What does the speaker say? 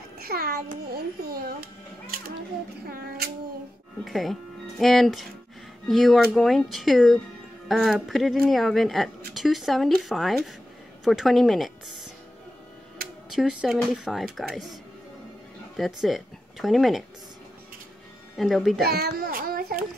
Tiny in here. Tiny. Okay, and you are going to put it in the oven at 275 for 20 minutes. 275, guys. That's it. 20 minutes. And they'll be done.